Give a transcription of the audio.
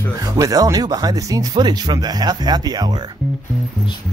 With all new behind-the-scenes footage from the Half Happy Hour.